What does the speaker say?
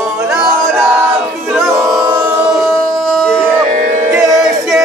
העולם כולו. יש.